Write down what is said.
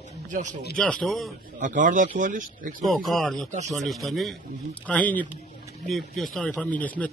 6 orë. 6 orë. A ka ardhur aktualisht ekspertiza? Po, ka ardhur aktualisht tani. Ka hi një pjesëtar i familjes me.